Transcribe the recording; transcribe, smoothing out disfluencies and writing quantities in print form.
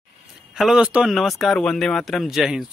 Hello दोस्तों, नमस्कार, वंदे मातरम, जय हिंद।